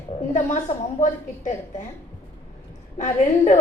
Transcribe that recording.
இந்த மாதம் 9 கிட்ட எடுத்தேன். நான் 2.